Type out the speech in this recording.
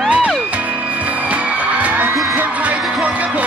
ขอบคุณคนไทยทุกคนครับผม